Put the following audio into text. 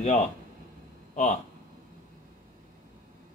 Ó. Ó.